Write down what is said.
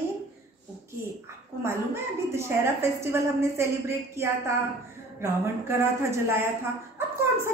Okay, आपको मालूम है अभी दशहरा फेस्टिवल हमने सेलिब्रेट किया था, रावण करा था, जलाया था। अब कौन सा